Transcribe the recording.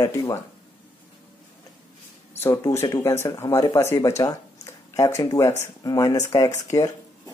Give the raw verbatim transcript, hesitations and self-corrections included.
Thirty one. So two से to cancel, हमारे पास ये बचा x into x minus का एक्स स्क्वायर।